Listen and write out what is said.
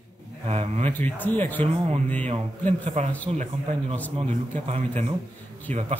Mon actualité, actuellement, on est en pleine préparation de la campagne de lancement de Luca Parmitano qui va partir.